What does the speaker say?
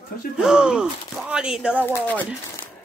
Touch it, Bonnie, another one.